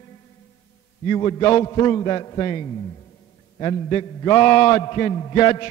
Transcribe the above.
you would go through that thing and that God can get